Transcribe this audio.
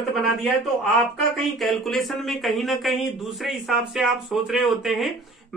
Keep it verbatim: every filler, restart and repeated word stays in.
बना दिया है। तो आपका कहीं कैलकुलेशन में कहीं ना कहीं दूसरे हिसाब से आप सोच रहे होते हैं।